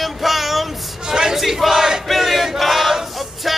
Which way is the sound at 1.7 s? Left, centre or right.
Centre.